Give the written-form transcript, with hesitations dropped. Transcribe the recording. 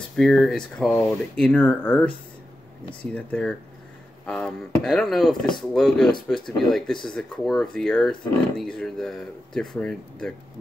This beer is called Innerearth. You can see that there. I don't know if this logo is supposed to be like this is the core of the earth, and then these are the different, the